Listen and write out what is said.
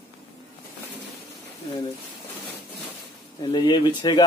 ले ये बिछेगा।